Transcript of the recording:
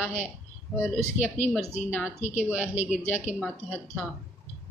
है और उसकी अपनी मर्ज़ी ना थी कि वो अहले गिरजा के मातहत था।